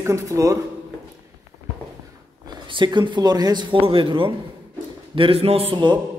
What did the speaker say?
Second floor. Second floor has 4 bedroom. There is no slope.